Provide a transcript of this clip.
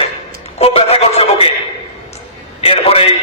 খুব ব্যথা করছে বুকে। এরপরে।